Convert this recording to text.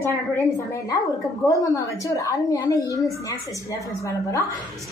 Today இந்த சமையலில் ஒரு கப் கோதுமை மாவு வச்சு ஒரு அருமையான evening snacks recipe தான் ஃப்ரெண்ட்ஸ் பண்ண போகிறோம்.